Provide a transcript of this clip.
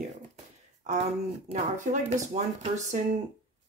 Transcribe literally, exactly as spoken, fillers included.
You. Um, now, I feel like this one person